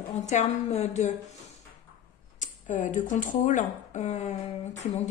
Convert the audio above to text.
En termes de contrôle, qui manque.